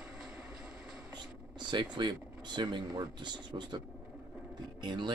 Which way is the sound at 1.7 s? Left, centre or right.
Right.